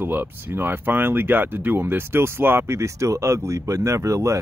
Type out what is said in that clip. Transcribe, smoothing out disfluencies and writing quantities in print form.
Ups. You know, I finally got to do them. They're still sloppy, they're still ugly, but nevertheless,